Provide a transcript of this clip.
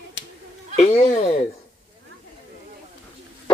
Y es.